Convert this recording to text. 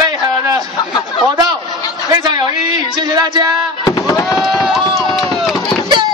配合的活动，非常有意义，谢谢大家。谢谢。